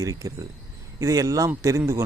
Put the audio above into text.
இருக்கிறது. இதையெல்லாம் தெரிந்து.